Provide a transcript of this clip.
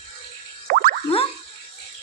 Ha?